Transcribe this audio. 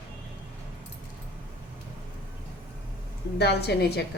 దాల్చిన చెక్క.